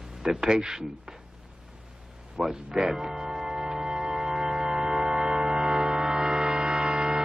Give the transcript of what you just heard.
The patient was dead.